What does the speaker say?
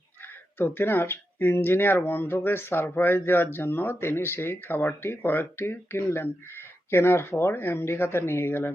তো তেনার ইঞ্জিনিয়ার বন্ধুকে সারপ্রাইজ দেওয়ার জন্য তিনি সেই খাবারটি কয়েকটি কিনলেন। কেনার পর আমেরিকাতে নিয়ে গেলেন।